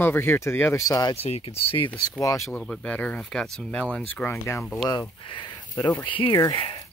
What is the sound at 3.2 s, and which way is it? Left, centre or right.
Speech, centre.